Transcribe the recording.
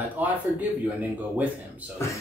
Like, oh, I forgive you, and then go with him. So.